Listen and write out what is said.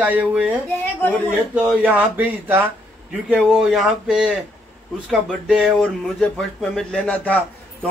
आए हुए हैं और ये तो यहाँ पे ही था क्योंकि वो यहाँ पे उसका बर्थडे है और मुझे फर्स्ट पेमेंट लेना था। तो।